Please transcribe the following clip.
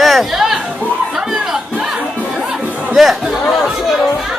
Yeah. Yeah.